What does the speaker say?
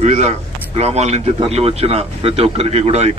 వివిధ గ్రామాల నుంచి తరలి వచ్చిన ప్రతి ఒక్కరికి కూడా.